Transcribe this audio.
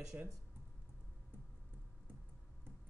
Conditions.